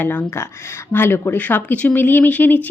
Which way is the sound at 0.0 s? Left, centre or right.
Left.